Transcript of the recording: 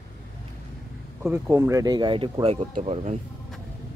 খুবই কম রেটে এই গাড়িটি ক্রয় করতে পারবেন।